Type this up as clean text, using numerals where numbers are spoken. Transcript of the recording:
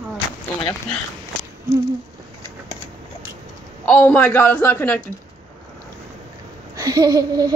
Oh my god. Oh my god, it's not connected.